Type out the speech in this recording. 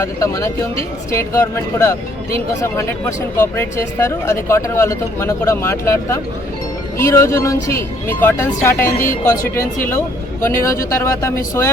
బాధ్యత మనకి ఉంది. స్టేట్ గవర్నమెంట్ కూడా దీనికోసం 100% కోఆపరేట్ చేస్తారు. అది కాటన్ వాళ్ళతో మనం కూడా మాట్లాడతాం. ఈ రోజు నుంచి మీ కాటన్ స్టార్ట్ అయింది కాన్స్టిట్యుయెన్సీలో. కొన్ని రోజుల తర్వాత మీ సోయా.